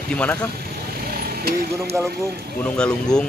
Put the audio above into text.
Di mana, Kang? Di Gunung Galunggung. Gunung Galunggung.